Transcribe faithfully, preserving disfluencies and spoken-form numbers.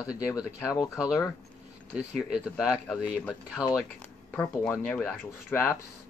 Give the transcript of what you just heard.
As I did with the camel color. This here is the back of the metallic purple one there with actual straps.